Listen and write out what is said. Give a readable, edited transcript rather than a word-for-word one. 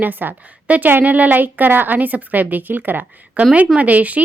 असाल तर चॅनलला लाईक करा आणि सबस्क्राईब देखील करा. कमेंटमध्ये श्री.